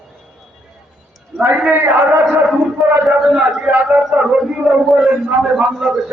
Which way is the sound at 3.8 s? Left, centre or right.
Right.